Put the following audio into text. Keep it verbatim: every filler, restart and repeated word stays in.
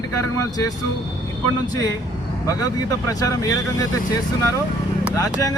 కార్యక్రమాలు చేస్తూ ఇప్పటి నుంచి భగవద్గీత ప్రచారం ఏ రకంగా అయితే చేస్తున్నారో రాజ్యాంగ.